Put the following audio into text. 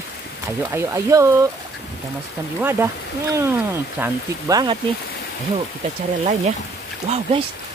Ayo, ayo, ayo. Kita masukkan di wadah. Cantik banget nih. Ayo kita cari yang lain ya. Wow guys.